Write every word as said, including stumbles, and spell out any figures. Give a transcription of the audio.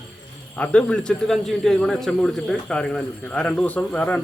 അത് വിളിച്ചിട്ട് അഞ്ച് മിനിറ്റ് കഴിയുമ്പോൾ എച്ച് എം വിളിച്ചിട്ട് കാര്യങ്ങൾ അന്വേഷിക്കണം. ആ രണ്ട് ദിവസം വേറെ.